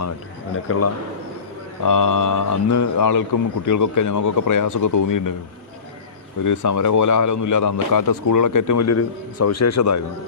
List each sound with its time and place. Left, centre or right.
0.7 s a man's voice: left
1.8 s speech: left
6.4 s speech: left